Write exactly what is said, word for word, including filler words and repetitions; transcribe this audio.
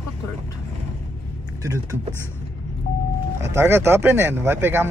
Ficou torto. Tudo, tudo. Ela tá, tá aprendendo, vai pegar.